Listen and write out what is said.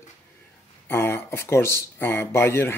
Of course, Bayer